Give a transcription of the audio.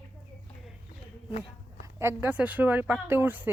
এক গাছের সুপারি পাড়তে উঠছে।